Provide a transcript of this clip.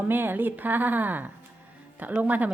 แม่รีดผ้า ลงมาทำไม